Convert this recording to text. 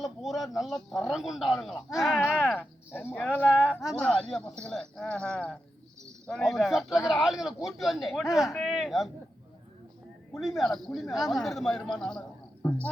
பூரா நல்ல தரம் கொண்ட ஆளுங்களாம். பூரா அரியா பசங்களே. அவர் செட்டில் இருக்கிற ஆளுங்களை கூட்டி வந்தேன். குழி மேல வந்துருது மாயிருமா நாடகம்.